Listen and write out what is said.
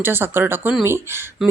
साखर टाकून मी.